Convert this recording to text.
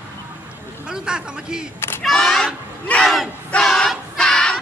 ครุศาสตร์สามัคคี พร้อม 1 2 3